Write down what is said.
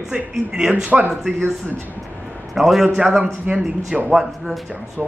这一连串的这些事情，然后又加上今天09万，真的讲说。